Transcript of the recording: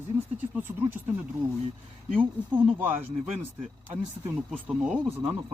Згідно статті 122 частини 2 і уповноважений винести адміністративну постанову за даного.